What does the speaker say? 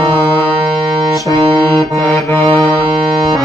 Shankara.